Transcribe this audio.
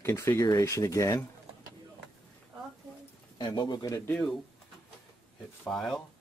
Configuration again. Okay. And what we're going to do, hit File,